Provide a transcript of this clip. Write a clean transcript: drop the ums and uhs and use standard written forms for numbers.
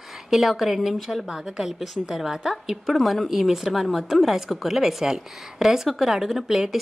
ఇలా ఒక 2 నిమిషాలు బాగా కలిపేసిన తర్వాత ఇప్పుడు మనం ఈ మిశ్రమాన్ని మొత్తం రైస్ కుక్కర్లో వేసేయాలి. రైస్ కుక్కర్ అడుగున ప్లేట్.